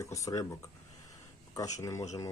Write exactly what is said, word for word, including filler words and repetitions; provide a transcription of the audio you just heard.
Ось рибок. Поки що не можемо.